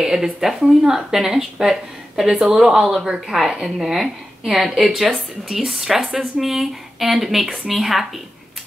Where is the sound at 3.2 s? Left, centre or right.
Centre.